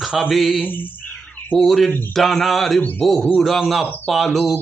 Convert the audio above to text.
খাবে, ওর ডানার বহুরঙা পালক।